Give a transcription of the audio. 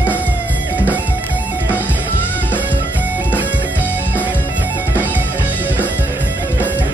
(no speech)